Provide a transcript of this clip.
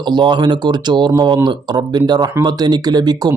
അള്ളാഹുവിനെക്കുറിച്ച് ഓർമ്മ വന്ന് റബ്ബിന്റെ റഹ്മത്ത് എനിക്ക് ലഭിക്കും.